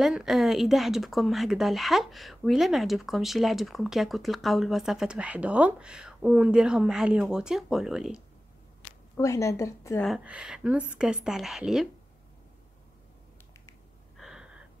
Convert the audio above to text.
إذا عجبكم هكذا الحال ولا ما عجبكمش، الا عجبكم كي تلقاو الوصفات وحدهم ونديرهم مع les routines قولوا لي. وهنا درت نص كاس تاع الحليب.